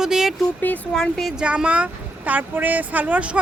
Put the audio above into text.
দিয়ে 2 piece 1 piece জামা, তারপরে সালোয়ার সব।